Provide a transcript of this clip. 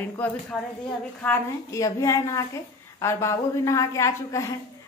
इनको अभी खाने दिए, अभी खा रहे हैं। ये अभी आए नहा के और बाबू भी नहा के आ चुका है।